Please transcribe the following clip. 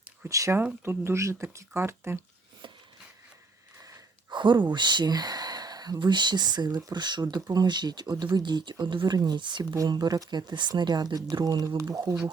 Хоча тут дуже такі карти хороші. Вищі сили, прошу, допоможіть, одведіть, одверніть ці бомби, ракети, снаряди, дрони, вибухову.